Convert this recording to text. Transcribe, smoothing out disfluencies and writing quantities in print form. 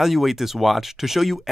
Evaluate this watch to show you